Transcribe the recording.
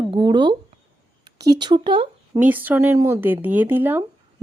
গুঁড়ো কিছুটা মিশ্রণের মধ্যে দিয়ে দিলাম।